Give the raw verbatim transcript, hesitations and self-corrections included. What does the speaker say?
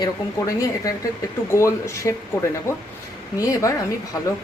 এরকম করে নিয়ে এটা একটা একটু গোল শেপ করে নেব। নিয়ে এবার আমি ভালো।